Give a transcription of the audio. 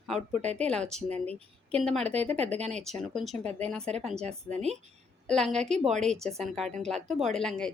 Output అయితే ఇలా వచ్చిందండి. కింద మడత అయితే పెద్దగానే ఇచ్చాను, కొంచెం పెద్ద అయినా సరే పనిచేస్తుందని. లంగాకి బాడీ ఇచ్చేసాను, కాటన్ క్లాత్తో బాడీ లంగా.